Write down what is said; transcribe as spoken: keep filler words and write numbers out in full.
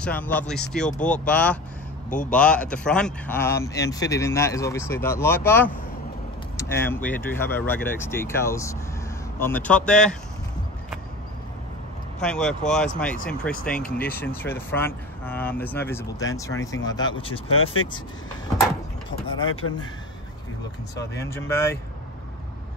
Um, lovely steel bull bar, bull bar at the front, um, and fitted in that is obviously that light bar. And we do have our RuggedX decals on the top there. Paintwork wise, mate, it's in pristine condition through the front. Um, there's no visible dents or anything like that, which is perfect. Pop that open, give you a look inside the engine bay.